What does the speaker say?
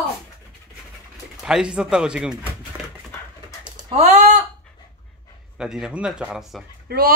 발 씻었다고 지금. 어? 나 니네 혼날 줄 알았어. 일로 와.